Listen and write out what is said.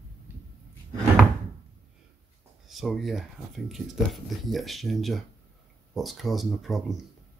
So yeah, I think it's definitely the heat exchanger what's causing the problem.